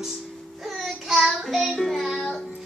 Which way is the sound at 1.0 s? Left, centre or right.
Centre.